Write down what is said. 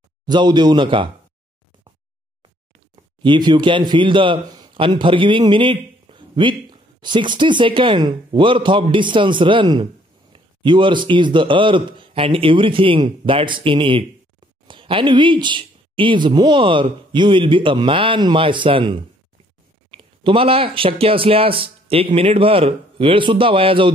जाऊ देऊ नका. If you can fill the unforgiving minute with 60 second worth of distance run, yours is the earth and everything that's in it. And which is more, you will be a man, my son. तुम्हाला शक्य असल्यास एक मिनिटभर वेळसुद्धा वाया जाऊ.